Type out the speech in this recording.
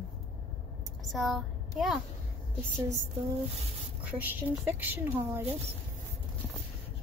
So yeah, this is the Christian fiction haul, I guess.